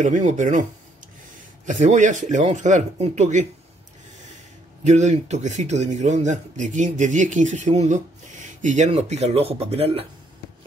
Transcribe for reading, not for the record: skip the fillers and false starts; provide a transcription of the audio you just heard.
Lo mismo, pero no. Las cebollas le vamos a dar un toque. Yo le doy un toquecito de microondas de 10-15 segundos y ya no nos pican los ojos para pelarlas.